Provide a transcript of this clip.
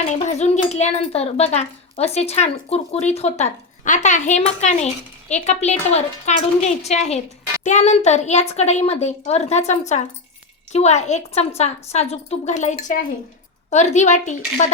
भाजून घेतल्यानंतर बघा असे छान कुरकुरीत होतात. आता हे मखाणे एका प्लेटवर काढून घ्यायचे आहेत. त्यानंतर याच कढईमध्ये अर्धा चमचा किंवा 1 चमचा साजूक तूप घालायचे आहे. अर्धी वाटी बदाम.